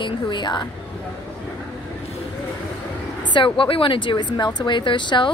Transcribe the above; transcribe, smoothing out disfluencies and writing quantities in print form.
Who we are. So what we want to do is melt away those shells.